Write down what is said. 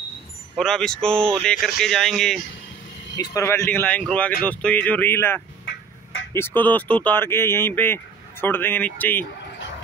और अब इसको लेकर के जाएंगे इस पर वेल्डिंग लाइन करवा के। दोस्तों ये जो रील है इसको दोस्तों उतार के यहीं पे छोड़ देंगे नीचे ही।